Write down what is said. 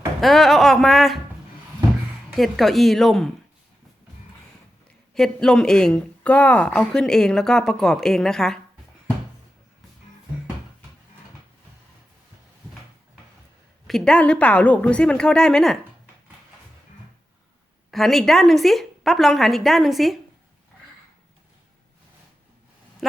เออเอาออกมา เฮ็ดเก้าอี้ล่ม เฮ็ดล่มเองก็เอาขึ้นเองแล้วก็ประกอบเองนะคะ ผิดด้านหรือเปล่าลูกดูซิมันเข้าได้ไหมน่ะ หันอีกด้านหนึ่งสิปั๊บลองหันอีกด้านหนึ่งสิ